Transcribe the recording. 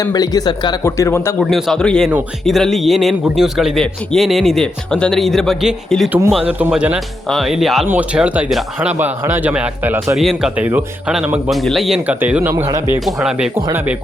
ಬೆಳಿಗ್ಗೆ ಸರ್ಕಾರ ಕೊಟ್ಟಿರುವಂಥ ಗುಡ್ ನ್ಯೂಸ್ ಆದರೂ ಏನು, ಇದರಲ್ಲಿ ಏನೇನು ಗುಡ್ ನ್ಯೂಸ್ಗಳಿದೆ, ಏನೇನಿದೆ ಅಂತಂದರೆ ಇದ್ರ ಬಗ್ಗೆ ಇಲ್ಲಿ ತುಂಬ ಅಂದರೆ ತುಂಬ ಜನ ಇಲ್ಲಿ ಆಲ್ಮೋಸ್ಟ್ ಹೇಳ್ತಾ ಇದ್ದೀರಾ, ಹಣ ಜಮೆ ಆಗ್ತಾ ಇಲ್ಲ ಸರ್, ಏನು ಕತೆ ಇದು, ಹಣ ನಮಗೆ ಬಂದಿಲ್ಲ, ಏನು ಕತೆ ಇದು, ನಮ್ಗೆ ಹಣ ಬೇಕು, ಹಣ ಬೇಕು, ಹಣ ಬೇಕು.